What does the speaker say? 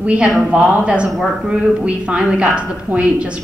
We have evolved as a work group. We finally got to the point just